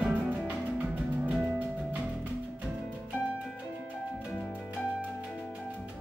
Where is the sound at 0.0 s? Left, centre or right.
Centre.